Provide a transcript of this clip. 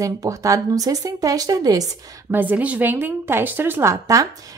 Importado, não sei se tem tester desse, mas eles vendem testers lá, tá?